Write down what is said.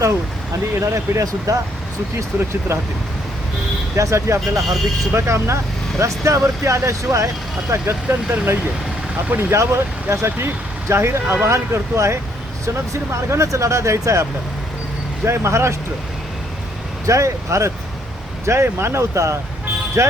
राहू आणि येणाऱ्या पिढ्यासुद्धा सुखी सुरक्षित राहतील. त्यासाठी आपल्याला हार्दिक शुभकामना. रस्त्यावरती आल्याशिवाय आता गत्यंतर नाही आहे. आपण यावं यासाठी जाहीर आवाहन करतो आहे. सनदशीर मार्गानंच लढा द्यायचा आहे आपल्याला. जय महाराष्ट्र, जय भारत, जय मानवता, जय.